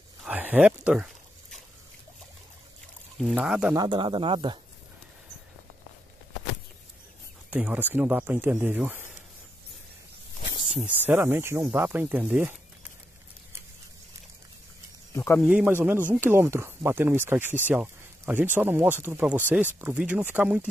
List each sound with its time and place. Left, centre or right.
0.2 s a sound: centre
3.2 s speech: centre
3.7 s speech: centre
7.5 s speech: centre
10.7 s speech: centre
15.1 s speech: centre
15.4 s speech: centre